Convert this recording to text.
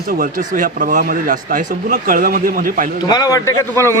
वर्चस्व ह्या प्रभागामध्ये जास्त आहे, संपूर्ण कळव्यामध्ये म्हणजे पाहिलं तर तुम्हाला वाटतं का तुम्हाला?